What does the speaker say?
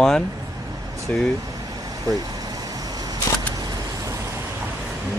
1, 2, 3.